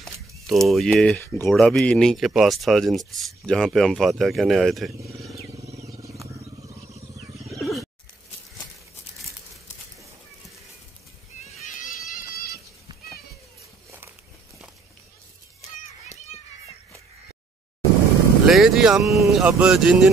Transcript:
तो ये घोड़ा भी इन्हीं के पास था जहाँ पे हम फातिहा कहने आए थे। ले जी, हम अब जिन जिन।